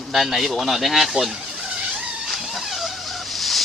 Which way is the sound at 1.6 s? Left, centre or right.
Right.